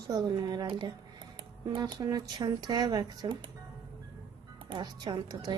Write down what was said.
Alınıyor herhalde. Bundan sonra çantaya baktım. Ah, çantada.